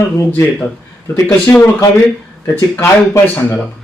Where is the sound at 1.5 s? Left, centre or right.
Left.